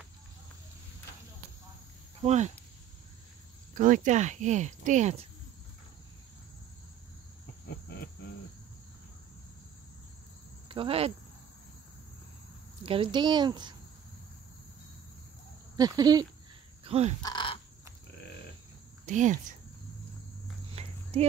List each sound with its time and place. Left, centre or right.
2.2 s speech: right
3.7 s speech: right
10.7 s speech: right
12.8 s speech: right
15.7 s speech: centre
17.2 s crow: centre
19.0 s speech: right
20.7 s clip-clop: right